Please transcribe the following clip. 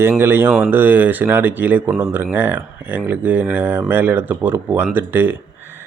எங்களையும் வந்து சினாடு கீழே கொண்டு வந்துருங்க, எங்களுக்கு மேலிடத்து பொறுப்பு வந்துட்டு.